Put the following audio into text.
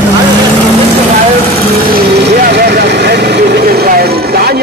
Alles jetzt noch mitgefallen. Wer wird das Rennen gewinnen sein? Daniel.